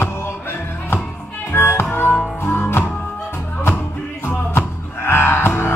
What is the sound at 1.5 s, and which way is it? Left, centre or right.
Music, left.